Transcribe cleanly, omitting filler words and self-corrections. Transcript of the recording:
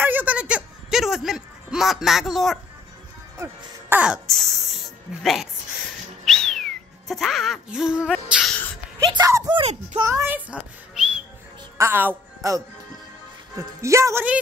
Are you gonna do to us, Magolor? Oh, this. Ta-ta! He teleported, guys! Uh-oh. Oh. Yeah, what he